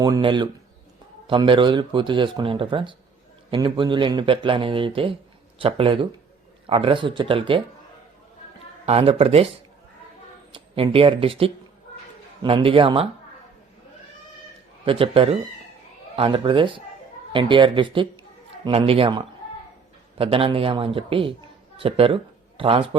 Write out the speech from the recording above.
3 నెలలు 90 రోజులు పూర్తి చేసుకున్నాయంట ఫ్రెండ్స్. ఎన్ని పుంజులు ఎన్ని పెట్టలు అనేది అయితే చెప్పలేదు. అడ్రస్ వచ్చేటలకే ఆంధ్రప్రదేశ్ ఎన్టీఆర్ డిస్టిక్ నందిగామ చెప్పారు. ఆంధ్రప్రదేశ్ ఎన్టీఆర్ డిస్టిక్ నందిగామ, పెద్ద నందిగామ అని చెప్పి చెప్పారు. ట్రాన్స్పోర్ట్.